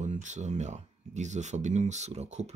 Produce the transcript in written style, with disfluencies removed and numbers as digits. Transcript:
Und ja, diese Verbindungs- oder Kupplung.